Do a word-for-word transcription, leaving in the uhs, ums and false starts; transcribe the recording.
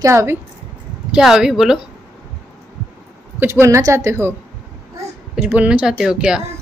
क्या अभी क्या अभी बोलो, कुछ बोलना चाहते हो? कुछ बोलना चाहते हो क्या?